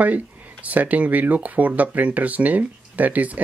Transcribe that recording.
Setting, we look for the printer's name, that is